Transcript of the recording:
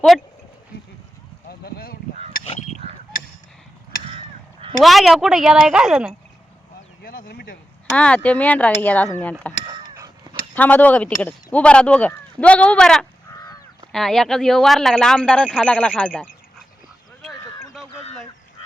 उठ. वाघ्या कुठे गेलाय काय जण? हा, तो मेंढरा गेला असं मेंढरा. थांबा, दोघं बी तिकडं उभा राहा, दोघं दोघं उभा राहा. हा, एकाच ह्यो वार लागला आमदार, खा लागला खासदार.